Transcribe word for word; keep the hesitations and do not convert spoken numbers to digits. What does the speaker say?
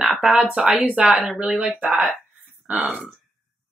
That bad. So I use that and I really like that. Um,